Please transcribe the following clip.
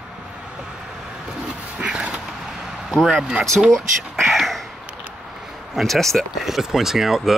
Grab my torch and test it. Worth pointing out that